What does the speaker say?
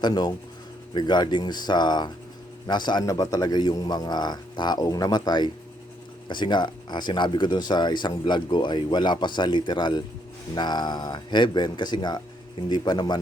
Tanong regarding sa nasaan na ba talaga yung mga taong namatay. Kasi nga, sinabi ko doon sa isang vlog ko ay wala pa sa literal na heaven kasi nga hindi pa naman.